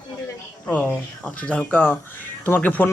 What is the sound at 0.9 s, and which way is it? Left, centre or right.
Speech, centre.